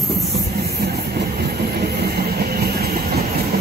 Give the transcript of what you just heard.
(no speech)